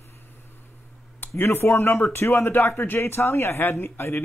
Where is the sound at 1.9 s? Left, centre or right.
Left.